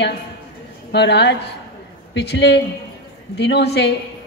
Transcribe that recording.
और आज पिछले दिनों से।